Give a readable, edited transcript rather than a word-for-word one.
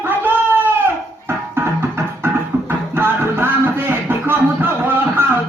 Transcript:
મારું નામ છે ભીખો, હું તો ઓળખાવ.